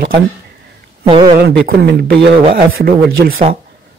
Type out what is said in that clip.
مرورا بكل من البيض وأفلو والجلفة.